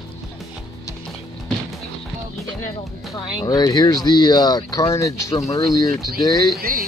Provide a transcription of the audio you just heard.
All right, here's the carnage from earlier today.